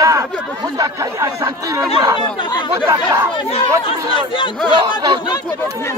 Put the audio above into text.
Muntaka yɛ Ashanti wura. Muntaka. Wɔtumi.